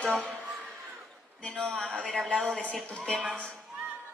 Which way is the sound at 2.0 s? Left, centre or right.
Centre.